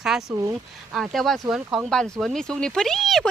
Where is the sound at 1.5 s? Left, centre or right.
Centre.